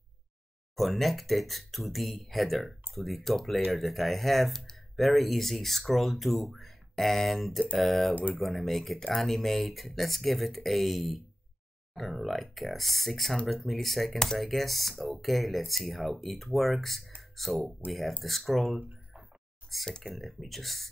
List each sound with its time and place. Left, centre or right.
0.7 s speech: centre
8.1 s speech: right
8.4 s speech: centre
17.2 s a sound: centre
17.7 s speech: centre
20.0 s speech: centre